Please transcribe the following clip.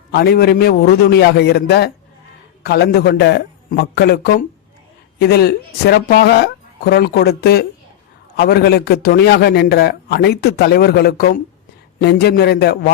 அனைவருமே உறுதுணையாக இருந்த கலந்து கொண்ட மக்களுக்கும், இதில் சிறப்பாக குரல் கொடுத்து அவர்களுக்கு துணையாக நின்ற அனைத்து தலைவர்களுக்கும் நெஞ்சம் நிறைந்த.